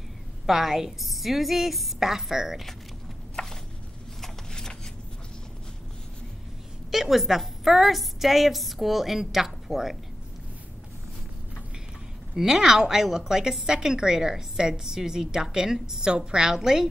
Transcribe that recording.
By Susie Spafford. It was the first day of school in Duckport. "Now I look like a second grader," said Susie Duckin so proudly.